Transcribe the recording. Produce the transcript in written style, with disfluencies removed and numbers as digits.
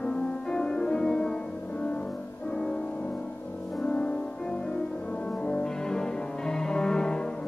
(no speech)